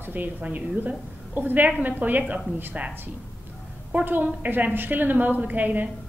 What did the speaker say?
Factureren van je uren of het werken met projectadministratie. Kortom, er zijn verschillende mogelijkheden.